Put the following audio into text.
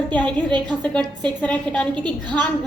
आहे की रेखा सकट सेक्स रॅकेट आणि किती घाण.